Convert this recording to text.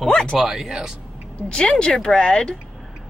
What? Pumpkin pie, yes. Gingerbread.